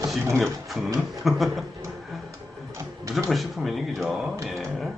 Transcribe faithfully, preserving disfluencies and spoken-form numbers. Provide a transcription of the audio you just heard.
시공의 폭풍. 무조건 슈퍼맨 이기죠. 예.